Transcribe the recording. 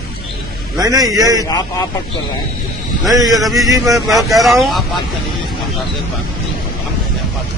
नहीं, ये आप कर रहे हैं। नहीं, ये रवि जी, मैं कह रहा हूँ। आप बात कर लीजिए।